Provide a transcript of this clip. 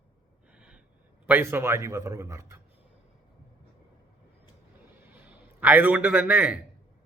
പൈസ വാരി വതറും എന്നർത്ഥം. ആയതുകൊണ്ട് തന്നെ.